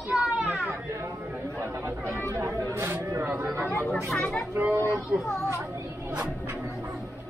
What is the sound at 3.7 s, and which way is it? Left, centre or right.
Chatter, left.